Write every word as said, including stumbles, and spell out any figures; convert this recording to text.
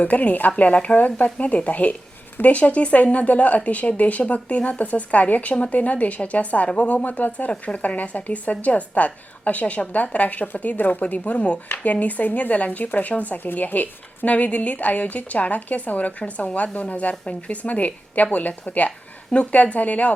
कुलकर्णी आपल्याला ठळक बातम्या देत आहे. देशाची सैन्य दलं अतिशय देशभक्तीनं तसंच कार्यक्षमतेनं देशाच्या सार्वभौमत्वाचं रक्षण करण्यासाठी सज्ज असतात, अशा शब्दात राष्ट्रपती द्रौपदी मुर्मू यांनी सैन्य दलांची प्रशंसा केली आहे. नवी दिल्लीत आयोजित चाणक्य संरक्षण संवाद दोन हजार पंचवीसमध्ये त्या बोलत होत्या. नुकत्याच झालेल्या.